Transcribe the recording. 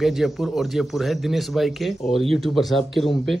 गए जयपुर, और जयपुर है दिनेश भाई के और यूट्यूबर साहब के रूम पे।